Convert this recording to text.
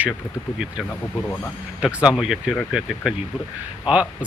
Протиповітряна оборона, так само як і ракети «Калібр». А